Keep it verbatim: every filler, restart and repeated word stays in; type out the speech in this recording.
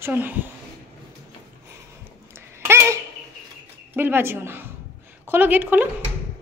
চলো, বিল বাজিও না, খোলো গেট খোলো।